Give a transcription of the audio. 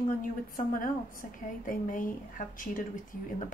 On you with someone else, okay? They may have cheated with you in the